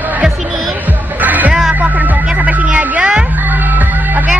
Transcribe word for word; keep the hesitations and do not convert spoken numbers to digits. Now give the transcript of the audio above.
Ke sini. Ya, aku akan vlognya sampai sini aja. Oke.